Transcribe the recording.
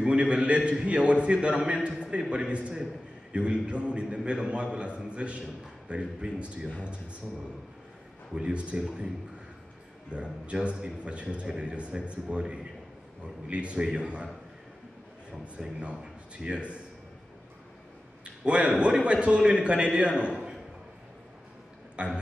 Won't even let you hear what it is that I'm meant to say, but instead, you will drown in the mellow, marvelous sensation that it brings to your heart and soul. Will you still think that I'm just infatuated with your sexy body, or will it sway your heart from saying no to yes? Well, what if I told you in Canadiano? I